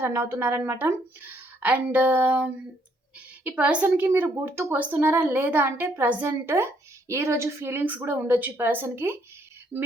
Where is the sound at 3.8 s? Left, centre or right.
Right.